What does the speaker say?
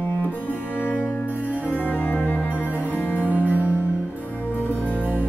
(no speech)